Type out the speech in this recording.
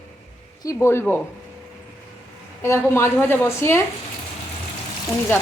কি বলবো। এ দেখো মাছ ভাজা বসিয়ে উনি।